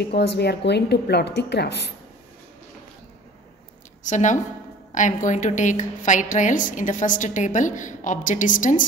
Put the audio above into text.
Because we are going to plot the graph. So now I am going to take 5 trials. In the first table, object distance.